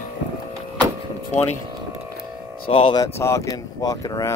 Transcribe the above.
From 20. So all that talking, walking around.